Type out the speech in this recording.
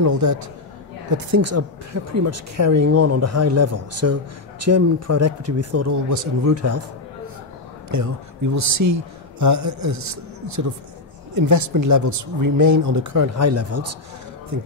That things are pretty much carrying on the high level. So German private equity, we thought all was in rude health. You know, we will see sort of investment levels remain on the current high levels. I think.